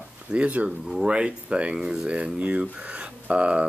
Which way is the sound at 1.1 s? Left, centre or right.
Right.